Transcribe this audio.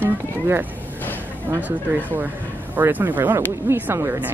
We are 1, 2, 3, 4, or the 21st. We somewhere in that.